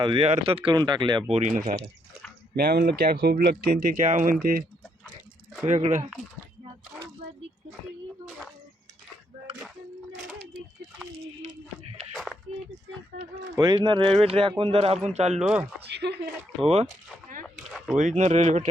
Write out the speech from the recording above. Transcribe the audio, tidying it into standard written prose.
व्यर्थच करून टाकले या पोरीनं सारं. म्या म्हणलं क्या खूप लागते ते क्या म्हणते वेगळं. क्या खूब दिखती हो, बड़ी सुंदर दिखती हो, फिर से कहो. ओरिजिनल रेल्वे ट्रॅकहून जर आपण चाललो हो, ओरिजिनल रेल्वे.